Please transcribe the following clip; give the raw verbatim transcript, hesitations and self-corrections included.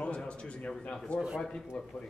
Jones House choosing everything gets played. Now, four or five people are putting.